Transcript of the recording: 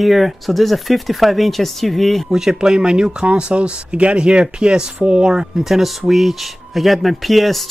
Here. So there's a 55-inch TV which I play in my new consoles. I got here PS4, Nintendo Switch. I got my PS.